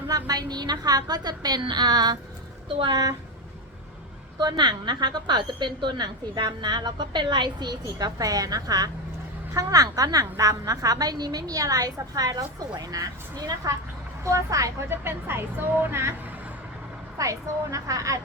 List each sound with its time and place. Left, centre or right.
0.1 s a woman's voice: right
2.9 s a woman's voice: right
4.4 s a woman's voice: right
14.8 s a woman's voice: right
17.2 s a woman's voice: right